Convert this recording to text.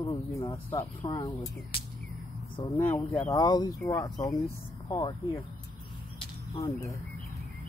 You know, I stopped trying with it. So now we got all these rocks on this part here under.